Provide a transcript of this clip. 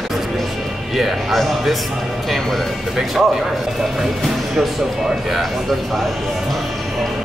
Yeah, this came with it. The big ship came with it. It goes so far. Yeah. 135. Yeah.